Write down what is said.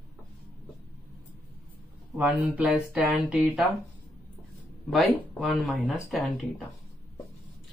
1 plus tan theta by 1 minus tan theta.